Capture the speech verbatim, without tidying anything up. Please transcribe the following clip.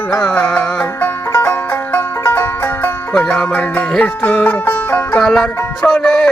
ওই আমার নিষ্ঠুর কালার শোনে।